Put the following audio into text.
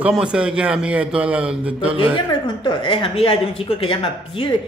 ¿Cómo sabe que es amiga de toda la... Porque ella me contó, es amiga de un chico que se llama Piu.